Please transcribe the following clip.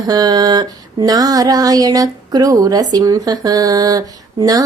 Narayana क्रूरसिंहः।